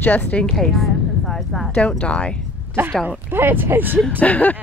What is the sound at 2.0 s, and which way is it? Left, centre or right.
Speech, centre.